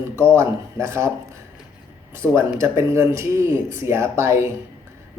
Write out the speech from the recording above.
ก้อนนะครับ ส่วนจะเป็นเงินที่เสียไป